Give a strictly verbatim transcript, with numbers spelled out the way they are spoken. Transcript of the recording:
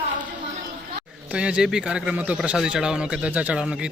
તો અહીંયા જે બી કાર્યક્રમ હતો, પ્રસાદી ચડાવવાનો કે ધજા ચડાવવાનો કે.